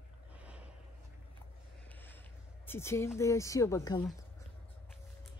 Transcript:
Çiçeğim de yaşıyor bakalım.